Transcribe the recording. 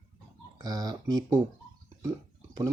ก็มีปลูก ผล